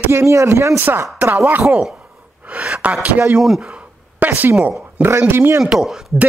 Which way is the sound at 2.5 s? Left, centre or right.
Right.